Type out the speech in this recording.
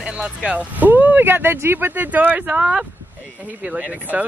And let's go. Ooh, we got the Jeep with the doors off. Hey, and he be looking so